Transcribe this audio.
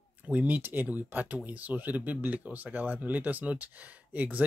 We meet and we part ways. So zviri biblical. Saka vanhu, let us not.